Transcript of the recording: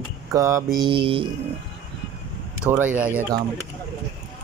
का भी थोड़ा ही रह गया काम।